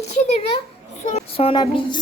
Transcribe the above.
2 lira. Sonra bir.